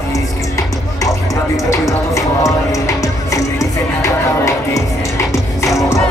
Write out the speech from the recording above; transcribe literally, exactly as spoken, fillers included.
Dischi, occhi grandi per cui vado fuori, sembri disegnata da Walt Disney. Siamo come